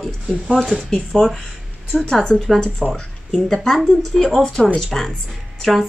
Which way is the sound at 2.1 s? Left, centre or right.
Centre.